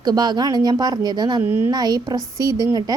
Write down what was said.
ഭാഗമാണ് ഞാൻ പറഞ്ഞത്. നന്നായി പ്രസ് ചെയ്ത് ഇങ്ങോട്ട്.